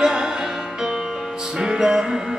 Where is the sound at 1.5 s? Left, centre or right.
Centre.